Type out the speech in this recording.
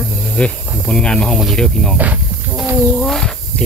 เอ้ย ผลงานมาห้องวันนี้เด้อพี่น้อง โอ้ เต